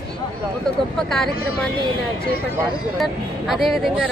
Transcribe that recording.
ఒక గొప్ప కార్యక్రమాన్ని ఈయన చేపట్టారు. అదేవిధంగా.